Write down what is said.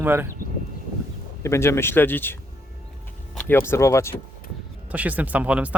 Numer i będziemy śledzić i obserwować, co się z tym samochodem stanie.